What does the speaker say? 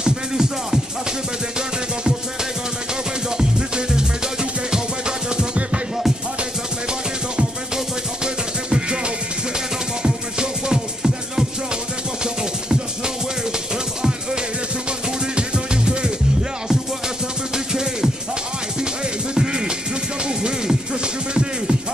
Smelly star, I slip it in your nigga, push a nigga like a razor. This thing is made of UK, always I just smoking paper. I need to flavor in the orange, go straight up in the control. Sitting on my orange show phone, that love show, that possible. Just no way, M.I.A., there's too much booty in the UK. Yeah, Super S-M-D-K, I-P-A, the D, the double V, the Skibidi.